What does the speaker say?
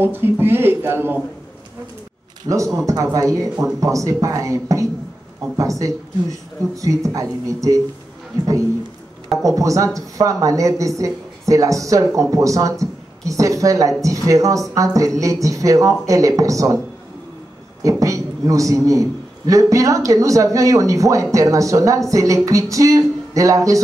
Contribuer également. Lorsqu'on travaillait, on ne pensait pas à un prix, on pensait tout de suite à l'unité du pays. La composante femme en RDC, c'est la seule composante qui sait faire la différence entre les différents et les personnes. Et puis nous unir. Le bilan que nous avions eu au niveau international, c'est l'écriture de la résolution.